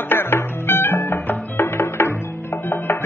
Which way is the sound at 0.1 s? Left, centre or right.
Left.